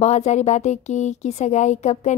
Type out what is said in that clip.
बहुत सारी बातें की कि सगाई कब करनी।